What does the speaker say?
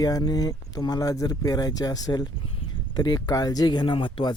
बियाणे तुम्हाला जर पेरायचे असेल तर एक काळजी घेणं महत्त्वाचं.